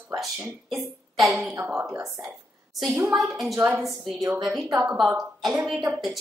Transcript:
Question is tell me about yourself. So you might enjoy this video where we talk about elevator pitch.